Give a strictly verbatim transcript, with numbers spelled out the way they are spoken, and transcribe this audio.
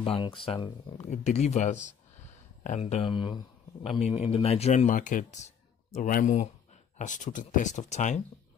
Banks, and it delivers. And um, I mean, in the Nigerian market, Oraimo has stood the test of time.